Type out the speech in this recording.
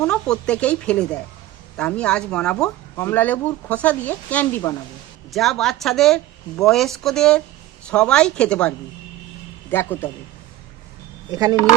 প্রত্যেকেই ফেলে দেয়। তা আমি আজ বানাবো কমলা লেবুর খোসা দিয়ে ক্যান্ডি বানাবো, যা বাচ্চাদের বয়স্কদের সবাই খেতে পারবি। দেখো তবে এখানে নিয়ে।